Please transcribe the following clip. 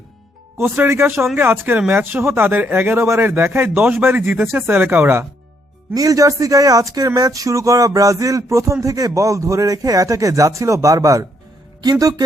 কোস্টারিকার সঙ্গে আজকের ম্যাচ সহ তাদের 11 বারের দেখায় 10 বারই জিতেছে সেলেকাওরা। নীল জার্সি গায়ে আজকের ম্যাচ শুরু করা ব্রাজিল প্রথম থেকে বল ধরে রেখে অ্যাটাকে যাচ্ছিল বারবার, কিন্তু।